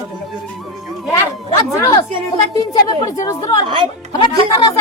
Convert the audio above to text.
আর xerox, ওটা তিন চারবার করে জেরক্স দিল, আর আমার খাতার।